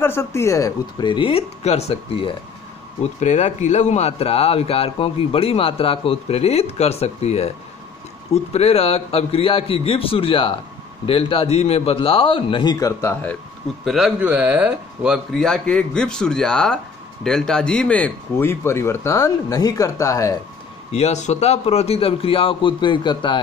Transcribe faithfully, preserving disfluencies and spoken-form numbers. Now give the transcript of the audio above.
कर सकती है? उत्प्रेरित कर सकती है। उत्प्रेरक की लघु मात्रा अभिकारकों की बड़ी मात्रा को उत्प्रेरित कर सकती है। उत्प्रेरक अभिक्रिया की गिब्स ऊर्जा डेल्टा जी में बदलाव नहीं करता है। उत्प्रेरक जो है वह अभिक्रिया के गिब्स ऊर्जा डेल्टा जी में कोई परिवर्तन नहीं करता है। यह स्वतः प्रवर्तित अभिक्रियाओं को उत्प्रेरित करता है।